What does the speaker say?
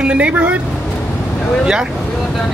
In the neighborhood? Yeah?